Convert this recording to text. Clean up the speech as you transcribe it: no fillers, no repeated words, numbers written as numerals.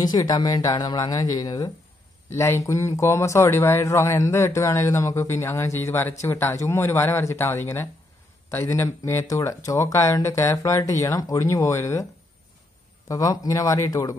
Finish കിട്ടാൻ വേണ്ടിയിട്ടാണ് നമ്മൾ അങ്ങനെ ചെയ്യുന്നത്. ലൈൻ കുഞ്ഞ് കോമസോ ഡിവൈഡറോ അങ്ങനെ എന്ത് ഇട്ട് വേണമെങ്കിലും നമുക്ക് പിന്നെ അങ്ങനെ ചെയ്ത് വരച്ച് വിട്ടാൽ മതി. ചുമ്മാ ഒരു വര വരച്ചിട്ടാൽ മതി ഇങ്ങനെ ഇതിന്റെ മേത്തൂടെ. ചോക്കായതുകൊണ്ട് കെയർഫുള്ളായിട്ട് ചെയ്യണം, ഒടിഞ്ഞു പോകരുത്. അപ്പം ഇങ്ങനെ വരയിട്ട് കൊടുക്കും.